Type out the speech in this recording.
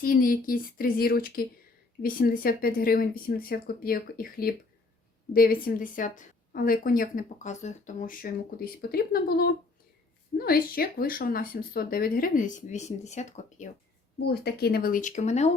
Ціни якісь три зірочки 85 гривень 80 копійок і хліб 9,70. Але коньяк не показую, тому що йому кудись потрібно було. Ну і чек вийшов на 709 гривень 80 копійок. Був ось такий невеличкий у мене.